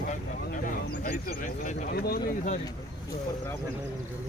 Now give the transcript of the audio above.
రైతు. బాగుంది ఈసారి.